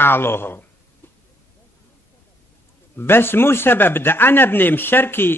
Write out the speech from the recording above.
آلوهو. بس مو سبب ده أنا ابني مشاركي.